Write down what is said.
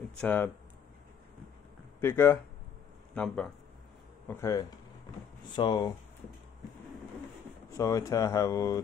It's a bigger number. Okay, so it have.